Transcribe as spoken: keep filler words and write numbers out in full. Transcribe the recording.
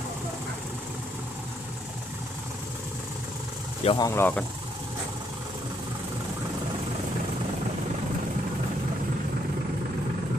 เดี๋ยวห้องรอกัน